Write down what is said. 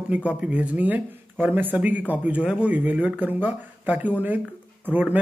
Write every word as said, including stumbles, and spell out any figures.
अपनी कॉपी भेजनी है और मैं सभी की कॉपी जो है वो इवेल्युएट करूंगा ताकि उन्हें एक रोड मैप।